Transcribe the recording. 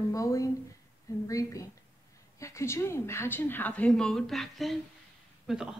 Mowing and reaping. Yeah, could you imagine how they mowed back then with all